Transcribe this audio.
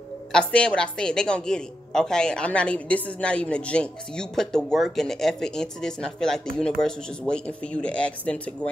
I said what I said. They gonna get it. Okay? I'm not even, this is not even a jinx. You put the work and the effort into this, and I feel like the universe was just waiting for you to ask them to grant.